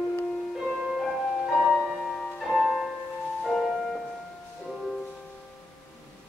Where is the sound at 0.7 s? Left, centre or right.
Centre.